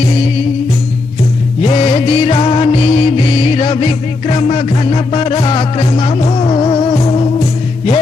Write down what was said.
ఏదిరా నీ వీర విక్రమ ఘన పరాక్రమము?